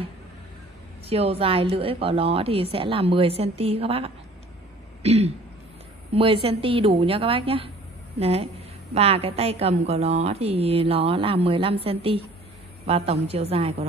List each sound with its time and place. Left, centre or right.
1.0 s a woman's voice: centre
5.0 s throat clearing: right
6.1 s a woman's voice: centre